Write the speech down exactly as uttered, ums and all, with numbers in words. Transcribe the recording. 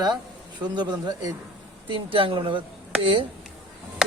সুন্দর এই তিনটে আঙুল তে।